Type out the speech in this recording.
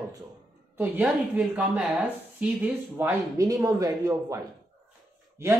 Also. So here it will come as, see this y, minimum value of y. Here.